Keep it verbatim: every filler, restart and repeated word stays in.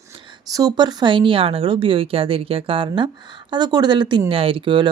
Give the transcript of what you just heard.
Super fine യാണുകൾ ഉപയോഗിക്കാതിരിക്കുക, കാരണം അത് കൂടുതൽ തിന്നായിരിക്കുമല്ലോ.